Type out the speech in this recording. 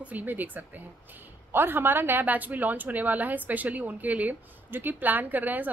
Free में देख सकते हैं। और हमारा नया बैच भी लॉन्च होने वाला है, स्पेशली उनके लिए जो कि प्लान कर रहे हैं।